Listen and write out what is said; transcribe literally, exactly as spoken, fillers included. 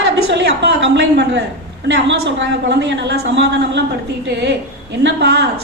அப்படி சொல்லி அப்பா கம்ப்ளைண்ட் பண்றாரு. உடனே அம்மா சொல்றாங்க, குழந்தைய நல்லா சமாதானம்லாம் படுத்திட்டு, என்னப்பா?